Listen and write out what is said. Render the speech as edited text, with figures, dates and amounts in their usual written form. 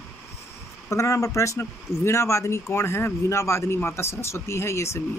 15 number प्रश्न, वीणावादिनी कौन है? वीणावादिनी माता सरस्वती है, ये सभी।